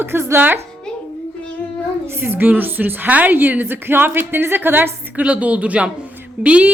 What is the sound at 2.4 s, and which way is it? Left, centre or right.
A woman's voice, right.